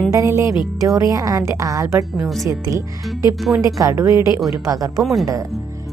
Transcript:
ലണ്ടനിലെ Victoria and Albert മ്യൂസിയത്തിൽ ടിപ്പുവിന്റെ കടുവയുടെ ഒരു പകർപ്പുമുണ്ട്.